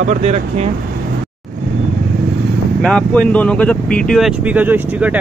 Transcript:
पर दे रखे हैं। मैं आपको इन दोनों का जो PTO HP का जो स्टिकर।